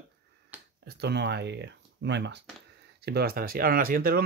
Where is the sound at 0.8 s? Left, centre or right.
Right.